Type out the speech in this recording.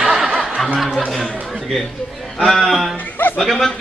Tama naman yan. Sige. Bagamat